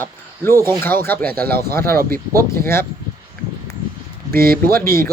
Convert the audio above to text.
ลูกของเขาครับเนี่ยแต่เราเขาถ้าเราบีบปุ๊บนะครับ บีบหรือว่าดีด